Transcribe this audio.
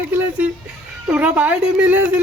খেলেছি, তোমরা বাইরে মিলে।